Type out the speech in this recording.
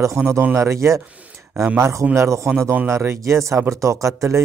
Xonadonlariga, marhumlarning xonadonlariga sabr toqat tilaymiz.